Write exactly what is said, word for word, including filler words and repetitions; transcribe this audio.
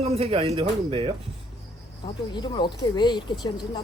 황금색이 아닌데 황금배예요? 나도 이름을 어떻게 왜 이렇게 지었는지. 나.